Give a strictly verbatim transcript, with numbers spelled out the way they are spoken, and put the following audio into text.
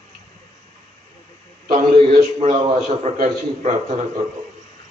चांगलं यश मिळावं अशा प्रकारची प्रार्थना करतो.